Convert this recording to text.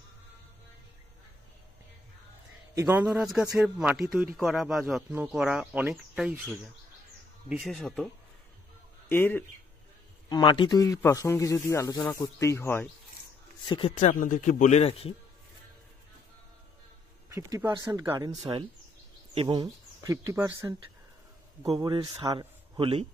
এই গন্ধরাজ গাছের মাটি তৈরি করা বা যত্ন করা অনেকটাই সোজা। বিশেষত এর মাটি তৈরির প্রসঙ্গে যদি আলোচনা করতেই হয়, সেক্ষেত্রে আপনাদেরকে বলে রাখি, 50% গার্ডেন সয়েল এবং 50% গোবরের সার হলেই।